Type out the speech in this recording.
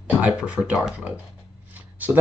I prefer dark mode. So